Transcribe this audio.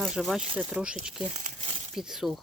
Вже, бачите, трошечки підсох.